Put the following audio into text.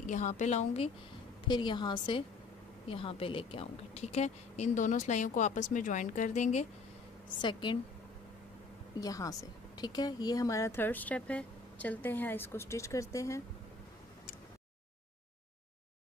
यहाँ पे लाऊंगी, फिर यहाँ से यहाँ पे लेके आऊँगी, ठीक है। इन दोनों सिलाइयों को आपस में ज्वाइन कर देंगे, सेकंड यहाँ से, ठीक है। ये हमारा थर्ड स्टेप है। चलते हैं इसको स्टिच करते हैं।